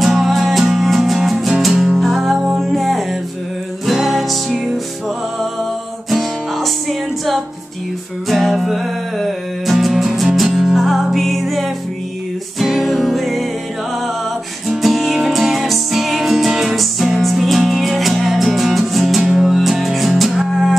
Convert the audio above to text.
One. I will never let you fall. I'll stand up with you forever. I'll be there for you through it all. Even if saving you sends me to heaven, 'cause you're my